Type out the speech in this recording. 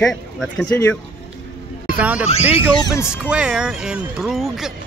Okay, let's continue. We found a big open square in Brugge.